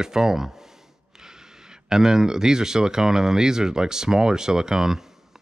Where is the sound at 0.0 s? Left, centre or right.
Centre.